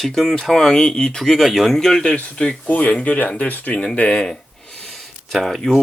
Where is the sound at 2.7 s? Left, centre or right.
Left.